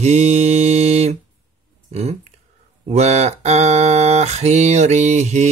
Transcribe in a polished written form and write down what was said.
Wa akhirih.